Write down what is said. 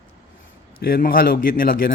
Ayan mga kalugit, nilagyan.